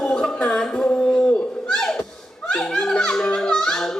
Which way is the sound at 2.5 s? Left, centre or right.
Left.